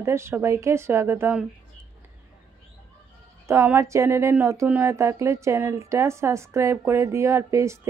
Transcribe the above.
সবাইকে স্বাগতম। তো আমার চ্যানেলে নতুন হয়ে থাকলে চ্যানেলটা সাবস্ক্রাইব করে দিও আর পেজ।